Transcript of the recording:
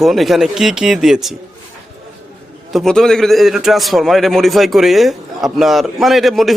এখানে কি কি দিয়েছি। তো প্রথমে দেখি এটা ট্রান্সফরমার, এটা মডিফাই করে আপনার মানে এটা মডিফাই।